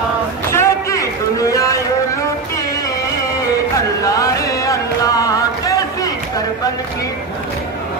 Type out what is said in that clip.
की दुनिया यूं लूटी, अल्लाह रे अल्लाह, कैसी करबल की।